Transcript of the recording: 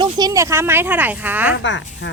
ลูกชิ้นเนี่ยคะไม้เท่าไหร่คะ 5 บาทค่ะ